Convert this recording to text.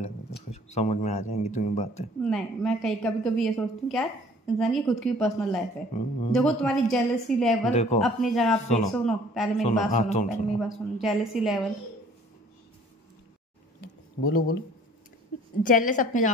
लगेगा, फिर समझ में आ जाएंगी तुम्हें बातें। नहीं, मैं कहीं कभी कभी ये सोचती हूँ क्या इंसान की खुद की भी पर्सनल लाइफ है। देखो तुम्हारी जेलसी लेवल अपनी जगह पे, सुनो पहले मेरी बात सुनो, पहले मेरी बात सुनो। जेलसी लेवल, बोलो बोलो। जेलस अपनी जगह।